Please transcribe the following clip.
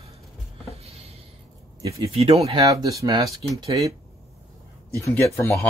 If you don't have this masking tape, you can get from a